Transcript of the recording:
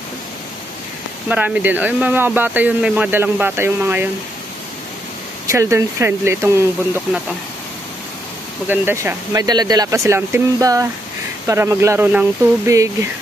Marami din. O, yung mga bata yun, may mga dalang bata yung mga yun. Children friendly itong bundok na to. Maganda siya. May dala-dala pa silang timba para maglaro ng tubig.